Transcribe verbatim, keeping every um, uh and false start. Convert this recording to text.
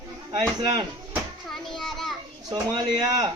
Iceland. Honiara. Somalia.